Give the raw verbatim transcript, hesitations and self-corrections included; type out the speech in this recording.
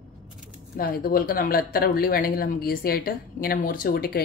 ഇതാ ഇതുപോലത്തെ നമ്മൾ എത്ര ഉള്ളി വേണമെങ്കിലും നമുക്ക് ഈസി ആയിട്ട് ഇങ്ങനെ മുറിച്ച് കൂട്ടി.